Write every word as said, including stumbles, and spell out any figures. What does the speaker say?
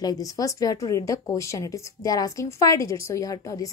Like this. First we have to read the question. It is they are asking five digits, so you have to this.